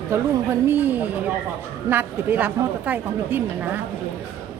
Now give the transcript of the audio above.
ก็ลุงเพิ่นมี นัดสิไปรับมอเตอร์ไซค์ของพี่ทิมน่ะนะ